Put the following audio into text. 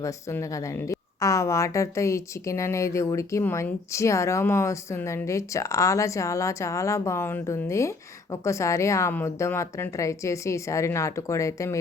వస్తుంది కదండి. ఆ వాటర్తో ఈ చికెన్ అనేది ఉడికి మంచి అరోమా వస్తుందండి. చాలా చాలా చాలా బాగుంటుంది. ఒక్కసారి ఆ ముద్ద మాత్రం ట్రై చేసి ఈసారి నాటుకోడి అయితే మీరు.